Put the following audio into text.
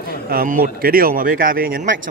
Một cái điều mà BKAV nhấn mạnh trong.